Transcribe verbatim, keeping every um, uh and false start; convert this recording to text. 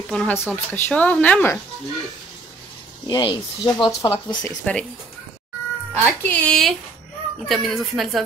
Pondo ração pros cachorros, né, amor? Isso. E é isso. Já volto a falar com vocês, peraí. Aqui! Então, meninas, vou finalizar.